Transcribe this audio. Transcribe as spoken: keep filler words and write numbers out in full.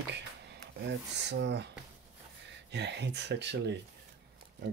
It's uh, yeah, it's actually a